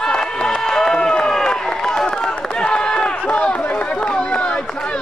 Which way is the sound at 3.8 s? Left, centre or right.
Left.